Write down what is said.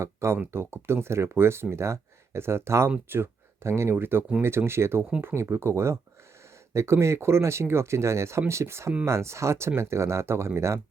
가까운 또 급등세를 보였습니다. 그래서 다음 주 당연히 우리 또 국내 증시에도 훈풍이 불 거고요. 네, 금일 코로나 신규 확진자는 33만 4천 명대가 나왔다고 합니다.